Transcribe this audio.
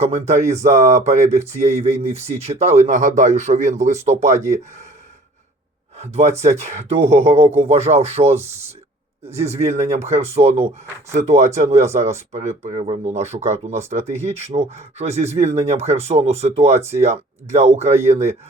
Коментарі за перебіг цієї війни всі читали. Нагадаю, що він в листопаді 22-го року вважав, що зі звільненням Херсону ситуація, ну, я зараз переверну нашу карту на стратегічну, що зі звільненням Херсону ситуація для України.